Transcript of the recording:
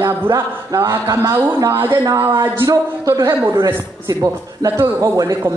Nyambura na wa Kamau na wa na wa Wanjirũ, tondũ he mũndũ responsible na tũgĩka ũguo nĩ.